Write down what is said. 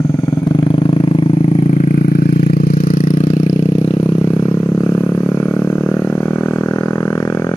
(no speech)